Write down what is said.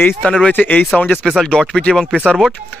এই স্থানে রয়েছে এই সাউন্ডের স্পেশাল ডট পিটি এবং প্রেসার বোর্ড।